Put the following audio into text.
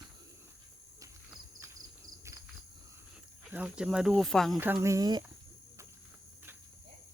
เราจะมาดูฝั่งทางนี้